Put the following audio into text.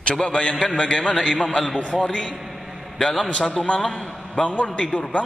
Coba bayangkan bagaimana Imam Al-Bukhari dalam satu malam bangun tidur,